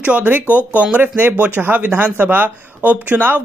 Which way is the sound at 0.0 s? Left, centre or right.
Centre.